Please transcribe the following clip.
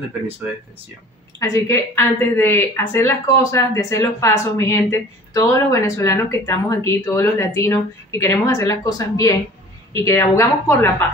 Del permiso de detención. Así que antes de hacer las cosas, de hacer los pasos, mi gente, todos los venezolanos que estamos aquí, todos los latinos que queremos hacer las cosas bien y que abogamos por la paz.